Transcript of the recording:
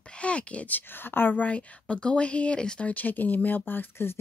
package. All right, but go ahead and start checking your mailbox because